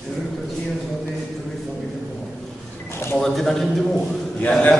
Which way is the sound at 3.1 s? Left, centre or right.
Centre.